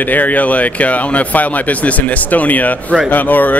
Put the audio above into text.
Area, like I want to file my business in Estonia, right? Or